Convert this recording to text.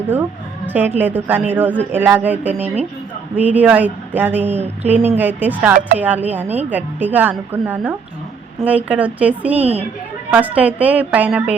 చేయట్లేదు. కానీ ఈరోజు ఎలాగైతేనేమి వీడియో అయితే అది క్లీనింగ్ అయితే స్టార్ట్ చేయాలి అని గట్టిగా అనుకున్నాను. ఇంకా ఇక్కడ వచ్చేసి ఫస్ట్ అయితే పైన.